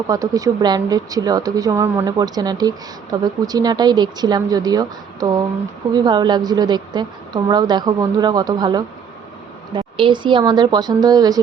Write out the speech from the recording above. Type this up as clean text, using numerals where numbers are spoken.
কত কিছু ব্র্যান্ডেড ছিল, অত কিছু আমার মনে পড়ছে না ঠিক, তবে কুচিনাটাই দেখছিলাম যদিও, তো খুবই ভালো লাগছিল দেখতে। তোমরাও দেখো বন্ধুরা কত ভালো। এসি আমাদের পছন্দ হয়ে গেছে।